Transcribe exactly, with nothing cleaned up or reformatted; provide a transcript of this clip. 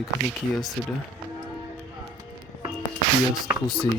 এখানে কি আছে? এটা পেঁয়াজ কুচি।